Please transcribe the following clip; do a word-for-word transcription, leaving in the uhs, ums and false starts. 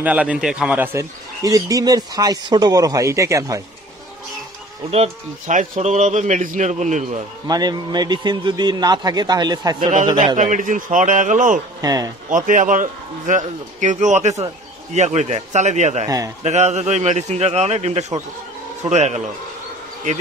মেলা দিন থেকে খামার আছেন, এই যে ডিমের সাইজ ছোট বড় হয়, এটা কেন হয়? ওটা সাইজ ছোট বড় হবে মেডিসিনের উপর নির্ভর। মানে মেডিসিন যদি না থাকে তাহলে সাইজ ছোট ছোট হয়ে যায়। একটা মেডিসিন শর্ট হয়ে গেল, হ্যাঁ, অতে আবার কেউ কেউ অতে ইয়া করে দেয়, চালে দিয়া দেয়, হ্যাঁ। দেখা যাচ্ছে ওই মেডিসিনটার কারণে ডিমটা ছোট ছোট হয়ে গেল।